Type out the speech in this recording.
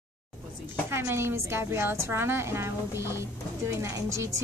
Hi, my name is Gabriella Terrana, and I will be doing the NG